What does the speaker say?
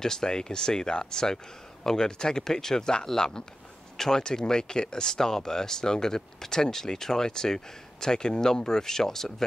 Just there you can see that. So I'm going to take a picture of that lamp, try to make it a starburst, and I'm going to potentially try to take a number of shots at